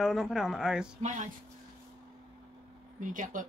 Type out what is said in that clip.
No, don't put it on the eyes. My eyes. You can't look.